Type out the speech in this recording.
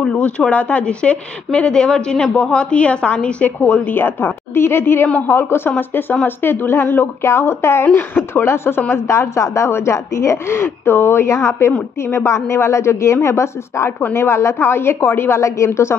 Loose छोड़ा था, जिसे मेरे देवर जी ने बहुत ही आसानी से खोल दिया था। धीरे धीरे माहौल को समझते समझते दुल्हन लोग क्या होता है ना, थोड़ा सा समझदार ज़्यादा हो जाती है। तो यहाँ पे मुट्ठी में बांधने वाला जो गेम है बस स्टार्ट होने वाला था और ये कौड़ी वाला गेम तो।